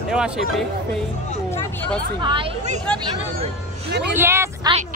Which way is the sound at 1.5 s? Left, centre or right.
Centre.